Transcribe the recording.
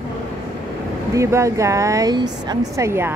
Diba guys? Ang saya.